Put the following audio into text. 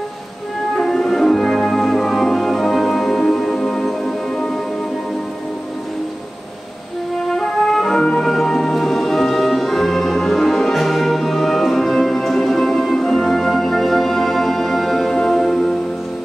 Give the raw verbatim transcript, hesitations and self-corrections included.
(no speech)